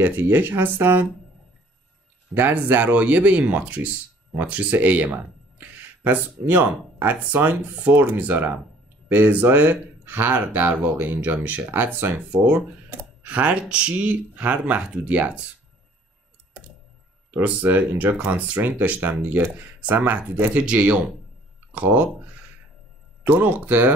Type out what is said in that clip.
یک هستن در ضرایب این ماتریس، ماتریس A من. پس میام at sign for می‌ذارم به ازای هر، در واقع اینجا می‌شه at sign for هر چی، هر محدودیت، درسته؟ اینجا constraint داشتم دیگه، مثلا محدودیت j ام. خب، دو نقطه.